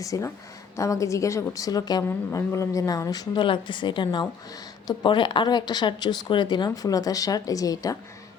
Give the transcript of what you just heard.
তো আমাকে জিজ্ঞাসা করছিল কেমন, আমি বললাম যে না অনেক সুন্দর লাগতেছে, এটা নাও। তো পরে আরও একটা শার্ট চুজ করে দিলাম, ফুলহাতার শার্ট, এই যে এটা।